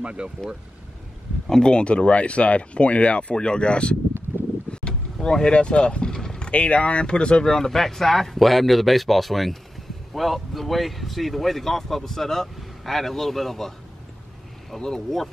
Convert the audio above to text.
Might go for it. I'm going to the right side, pointing it out for you all guys. We're going to hit us a 8 iron, put us over there on the back side. What happened to the baseball swing? Well, the way the golf club was set up, I had a little bit of a little warp.